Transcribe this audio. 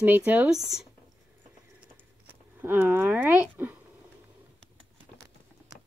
Tomatoes. All right.